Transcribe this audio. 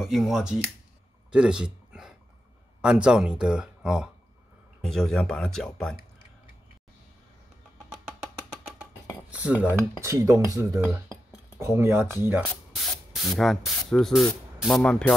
硬化机，这就是按照你的哦，你就这样把它搅拌，自然气动式的空压机啦。你看是不是慢慢飘？